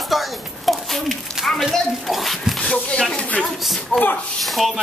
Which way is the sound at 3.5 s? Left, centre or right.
Centre.